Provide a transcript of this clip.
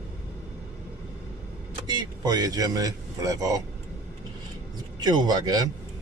I pojedziemy w lewo. Zwróćcie uwagę,